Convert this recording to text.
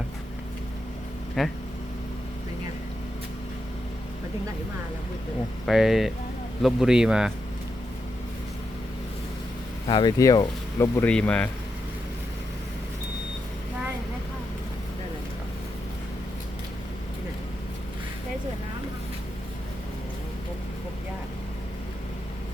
ฮะ เป็นไงไปถึงไหนมาแล้วพูด โอ้ไป ลพบุรีมา พาไปเที่ยวลพบุรีมา ได้ได้ค่ะ ได้อะไร ที่ไหน ได้สวนน้ำ อ๋อพบญาติ